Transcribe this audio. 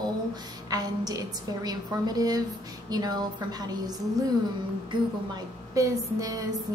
And it's very informative, you know, from how to use Loom, Google My Business.